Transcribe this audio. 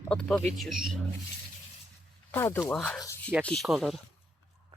Odpowiedź już padła. Jaki kolor?